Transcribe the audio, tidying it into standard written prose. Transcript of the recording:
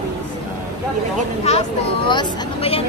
Tapos, ano ba yan?